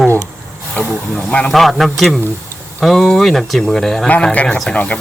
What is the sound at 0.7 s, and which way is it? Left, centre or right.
Speech, centre.